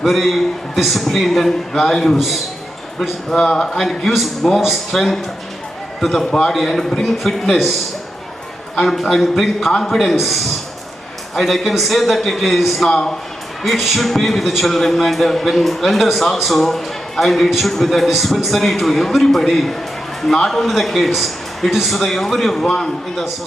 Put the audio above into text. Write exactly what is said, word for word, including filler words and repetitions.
Very disciplined and values, which, uh, and gives more strength to the body and bring fitness and, and bring confidence. And I can say that it is now, it should be with the children and uh, when elders also, and it should be the dispensary to everybody, not only the kids, it is to the everyone in the society.